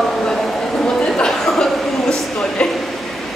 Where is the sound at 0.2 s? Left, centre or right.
Centre.